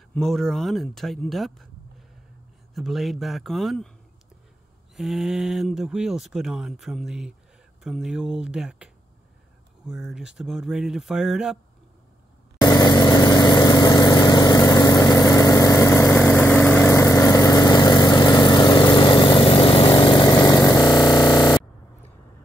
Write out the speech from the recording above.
Motor on and tightened up, the blade back on, and the wheels put on from the old deck. We're just about ready to fire it up.